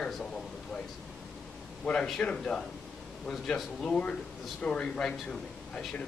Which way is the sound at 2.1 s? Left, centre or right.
Centre.